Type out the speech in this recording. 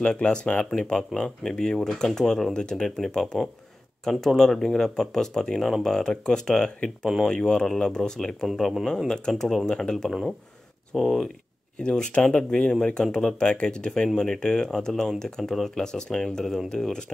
சில கிளாஸ்லாம் ஆட் பண்ணி பார்க்கலாம். மேபி ஒரு கண்ட்ரோலர் வந்து ஜென்ரேட் பண்ணி பார்ப்போம். கண்ட்ரோலர் அப்படிங்கிற பர்பஸ் பார்த்திங்கன்னா, நம்ம ரெக்வஸ்ட்டை ஹிட் பண்ணோம், யூஆர்எல்ல ப்ரௌசரில் ஹிட் பண்ணுறோம் அப்படின்னா இந்த கண்ட்ரோலர் வந்து ஹேண்டில் பண்ணணும். ஸோ இது ஒரு ஸ்டாண்டர்ட் வே. இந்த மாதிரி controller package define பண்ணிவிட்டு அதில் வந்து கண்ட்ரோலர் கிளாஸஸ்லாம் எழுதுறது வந்து ஒரு.